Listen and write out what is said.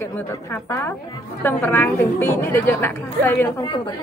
មើលទៅថាតើខ្ទឹមបារាំងទាំងពីរនេះដែលយើងដាក់ក្លាសេវានៅក្នុងធុងទឹក។